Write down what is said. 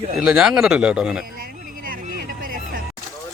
ഇല്ല, ഞാൻ കണ്ടിട്ടില്ല കേട്ടോ അങ്ങനെ. എല്ലാരും കൂടി ഇങ്ങനെ ഇറങ്ങി കണ്ടപ്പോ രസം.